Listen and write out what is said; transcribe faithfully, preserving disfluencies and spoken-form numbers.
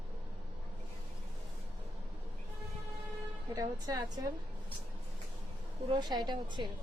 এটা হচ্ছে আঁচল, পুরো শাড়িটা হচ্ছে।